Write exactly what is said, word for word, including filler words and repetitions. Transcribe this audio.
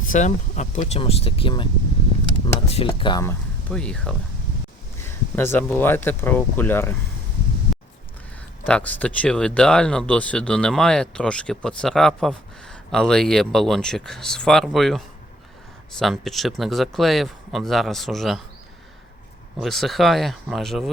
Цем, а потім ось такими надфільками. Поїхали. Не забувайте про окуляри. Так, сточив ідеально, досвіду немає, трошки поцарапав, але є балончик з фарбою. Сам підшипник заклеїв. От зараз уже висихає, майже.